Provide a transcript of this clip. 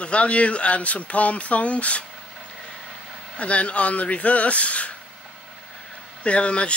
The value and some palm thongs. And then on the reverse, we have Her